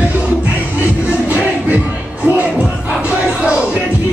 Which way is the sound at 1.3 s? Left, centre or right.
Right.